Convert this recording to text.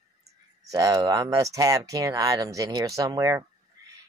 So I must have 10 items in here somewhere.